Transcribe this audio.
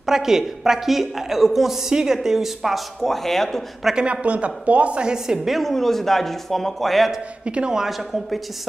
Para quê? Para que eu consiga ter o espaço correto, para que a minha planta possa receber luminosidade de forma correta e que não haja competição.